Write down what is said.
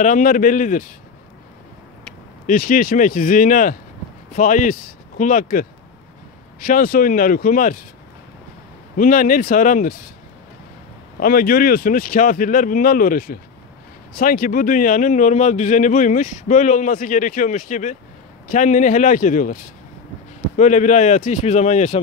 Haramlar bellidir. İçki içmek, zina, faiz, kul hakkı, şans oyunları, kumar. Bunların hepsi haramdır. Ama görüyorsunuz kafirler bunlarla uğraşıyor. Sanki bu dünyanın normal düzeni buymuş, böyle olması gerekiyormuş gibi kendini helak ediyorlar. Böyle bir hayatı hiçbir zaman yaşamaz.